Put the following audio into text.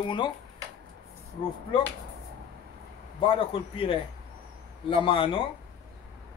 1, ruspolo, vado a colpire la mano.